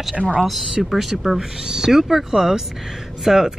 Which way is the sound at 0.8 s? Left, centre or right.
Centre.